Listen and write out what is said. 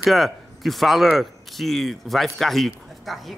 Que fala que vai ficar rico. Vai ficar rico.